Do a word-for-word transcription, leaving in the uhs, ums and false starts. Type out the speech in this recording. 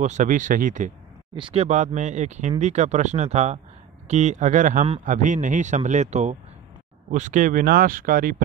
वो सभी सही थे। इसके बाद में एक हिंदी का प्रश्न था कि अगर हम अभी नहीं संभले तो उसके विनाशकारी।